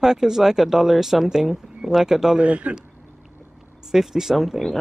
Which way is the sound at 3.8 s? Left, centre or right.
Centre.